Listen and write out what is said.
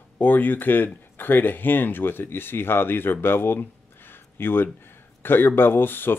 Or you could create a hinge with it. You see how these are beveled? You would cut your bevels. So